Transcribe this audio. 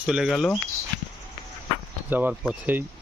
চলে গেল, যাওয়ার পথেই।